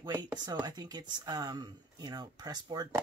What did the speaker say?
Weight, so I think it's, you know, pressboard.